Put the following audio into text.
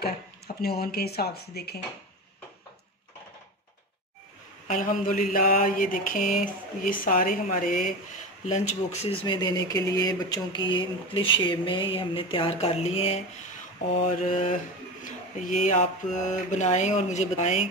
अपने ओवन के हिसाब से देखें। अल्हम्दुलिल्लाह, ये देखें, ये सारे हमारे लंच बॉक्सेस में देने के लिए बच्चों की मुख्तलिफ शेप में ये हमने तैयार कर लिए हैं। और ये आप बनाएं और मुझे बताएं।